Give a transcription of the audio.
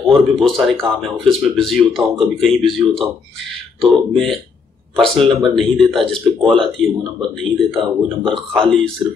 और भी बहुत सारे काम है, ऑफिस में बिजी होता हूँ, कभी कहीं बिजी होता हूँ, तो मैं पर्सनल नंबर नहीं देता, जिस पे कॉल आती है वो नंबर नहीं देता। वो नंबर खाली सिर्फ।